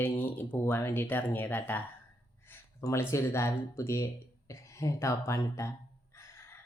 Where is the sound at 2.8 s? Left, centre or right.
Left.